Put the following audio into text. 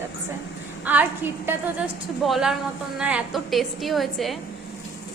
যাচ্ছে। আর ক্ষীরটা তো জাস্ট বলার মতন না, এত টেস্টি হয়েছে।